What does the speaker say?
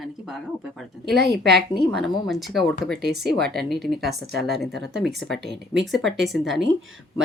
బాగా ఉపయోగపడుతుంది. ఇలా ఈ ప్యాక్ని మనము మంచిగా ఉడకబెట్టేసి వాటన్నిటిని కాస్త చల్లారిన తర్వాత మిక్సీ పట్టేయండి. మిక్సీ పట్టేసిన దాన్ని.